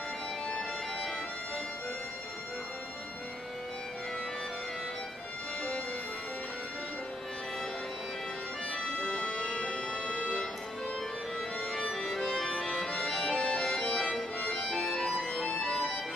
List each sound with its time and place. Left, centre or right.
8.7 s organ: centre
11.9 s music: centre
13.0 s accordion: centre
14.4 s music: centre